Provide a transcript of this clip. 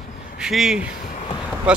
Și